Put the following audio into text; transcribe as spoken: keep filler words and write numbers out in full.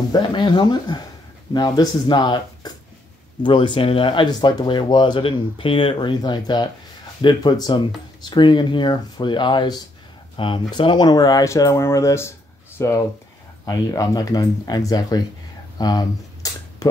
Batman helmet. Now this is not really sanded. I just like the way it was. I didn't paint it or anything like that. I did put some screening in here for the eyes, um, because I don't want to wear eyeshadow when I wear this. So I, I'm not gonna exactly um, put